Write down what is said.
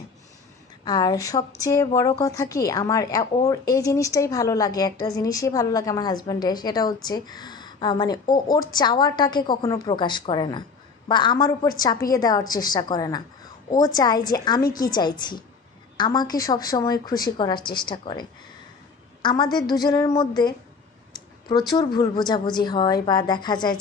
আর সবচেয়ে বড় কথা কি, আমার ওর এই জিনিসটাই ভালো লাগে, একটা জিনিসই ভালো লাগে আমার হাজব্যান্ডের, সেটা হচ্ছে মানে ও ওর চাওয়াটাকে কখনো প্রকাশ করে না বা আমার উপর চাপিয়ে দেওয়ার চেষ্টা করে না। ও চায় যে আমি কি চাইছি, আমাকে সব সময় খুশি করার চেষ্টা করে। আমাদের দুজনের মধ্যে প্রচুর ভুল বোঝাবুঝি হয় বা দেখা যায়।